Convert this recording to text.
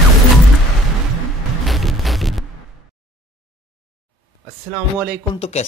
अस्सलामुअलैकुम। तो कैसे